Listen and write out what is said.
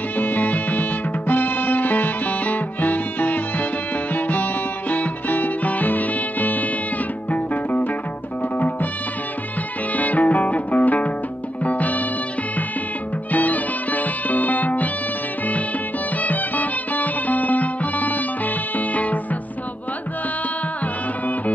Sasabada.